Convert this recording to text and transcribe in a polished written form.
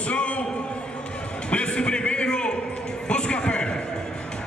Desse primeiro Buscapé.